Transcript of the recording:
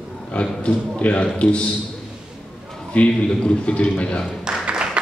À toutes et à tous, vive le groupe Futurs Médias.